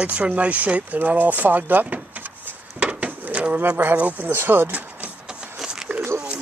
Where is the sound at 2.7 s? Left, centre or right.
Right.